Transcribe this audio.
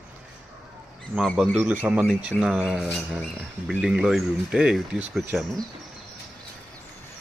మా బంధువులకు సంబంధించిన బిల్డింగ్లో ఇవి ఉంటే ఇవి తీసుకొచ్చాను.